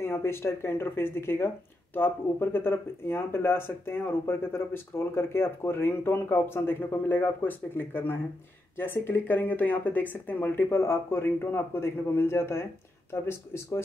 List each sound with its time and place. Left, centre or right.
0.0 s speech: left